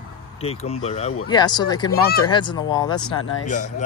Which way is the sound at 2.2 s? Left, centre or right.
Centre.